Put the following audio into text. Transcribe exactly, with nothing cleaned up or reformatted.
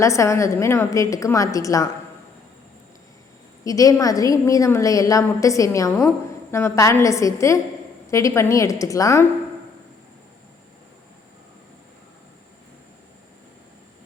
செவந்ததுமே நம்ம பிளேட்டுக்கு மாற்றிக்கலாம். இதே மாதிரி மீதமுள்ள எல்லா முட்டை சேமியாவும் நம்ம பேனில் சேர்த்து ரெடி பண்ணி எடுத்துக்கலாம்.